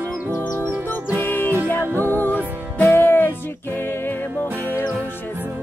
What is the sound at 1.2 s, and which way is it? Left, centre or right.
Music, left.